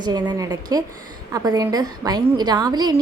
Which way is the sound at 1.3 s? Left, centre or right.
Centre.